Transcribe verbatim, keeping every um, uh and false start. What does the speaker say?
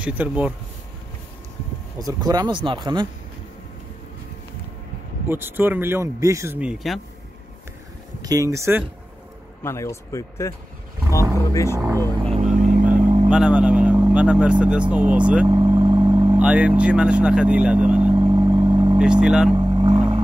Shiter bor. Hozir ko'ramiz narxini. o'ttiz to'rt million besh yuz ming ekan. Keyingisi mana yozib qo'yibdi. A qirq besh. Mana mana mana mana mana mana mana Mercedes ovozi. A M G mana shunaqa deyiladi mana. Eshitdinglarmi?